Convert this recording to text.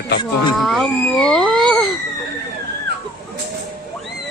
వామ్మో.